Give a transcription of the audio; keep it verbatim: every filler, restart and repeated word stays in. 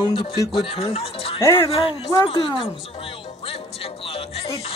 To pick with her. Hey, man, welcome.